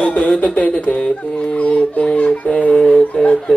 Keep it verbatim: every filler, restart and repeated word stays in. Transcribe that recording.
T T T T T T T T.